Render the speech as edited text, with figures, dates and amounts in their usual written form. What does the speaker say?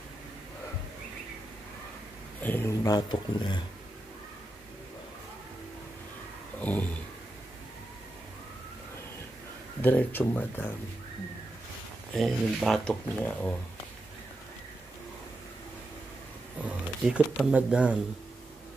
Ayun yung batok niya. Diretso, madam. Ayan yung batok niya, oh. Oh, ikot pa, madam.